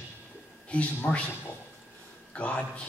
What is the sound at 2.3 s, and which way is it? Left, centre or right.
Speech, left.